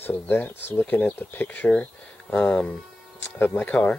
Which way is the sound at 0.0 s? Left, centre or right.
Left.